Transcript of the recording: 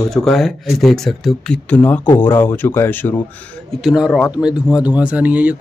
हो चुका है। देख सकते हो कितना कोहरा हो चुका है शुरू, इतना रात में धुआं धुआं सा नहीं है, ये।